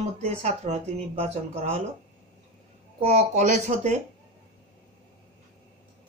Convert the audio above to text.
মধ্যে ছাত্রহাতি নির্বাচন করা হলো। ক কলেজ হতে।